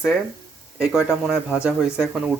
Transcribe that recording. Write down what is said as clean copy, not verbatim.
এই কয়টা মনে হয় ভাজা হয়েছে, এখন।